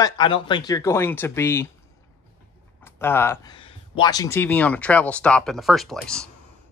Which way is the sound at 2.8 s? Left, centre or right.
Centre.